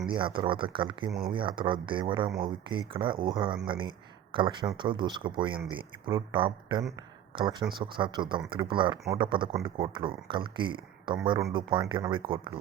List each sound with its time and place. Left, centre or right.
0.1 s speech: centre
6.9 s a sound: centre
7.9 s speech: centre